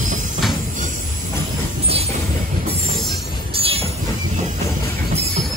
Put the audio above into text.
(no speech)